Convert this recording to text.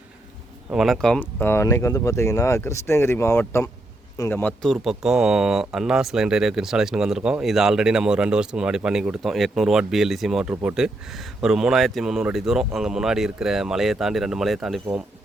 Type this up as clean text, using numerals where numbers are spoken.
வணக்கம். இன்றைக்கி வந்து பார்த்திங்கன்னா கிருஷ்ணகிரி மாவட்டம் இங்கே மத்தூர் பக்கம் அண்ணாஸ் லைன் ரேடியோக்கு இன்ஸ்டாலேஷனுக்கு வந்திருக்கோம். இது ஆல்ரெடி நம்ம ஒரு 2 வருஷத்துக்கு முன்னாடி பண்ணி கொடுத்தோம். 800 what BLDC motor போட்டு ஒரு 3300 அடி தூரம் அங்கே முன்னாடி இருக்கிற மலையை தாண்டி 2 மலையை தாண்டி போவோம்.